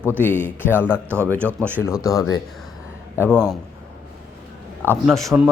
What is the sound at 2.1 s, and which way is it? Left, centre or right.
A man's voice, centre.